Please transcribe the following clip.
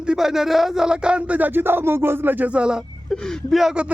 পাই না রে শালা, কানতে যাচ্ছি তাও মুখ বসলেছে শালা। বিয়া করতে।